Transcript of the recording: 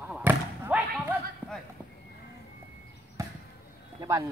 Trái banh.